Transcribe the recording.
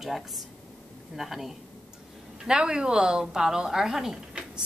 Objects in the honey. Now we will bottle our honey.